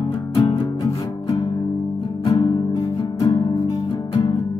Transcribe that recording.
(no speech)